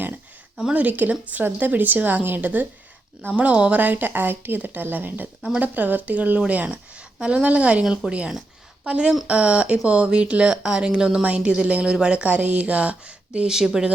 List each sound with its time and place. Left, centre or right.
0.7 s a woman's voice: right
10.5 s speech: centre
13.5 s speech: centre